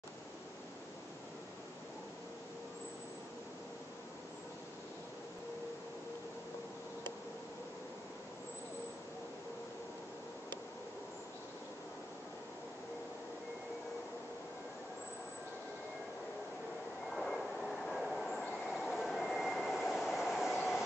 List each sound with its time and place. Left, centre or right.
17.1 s train: centre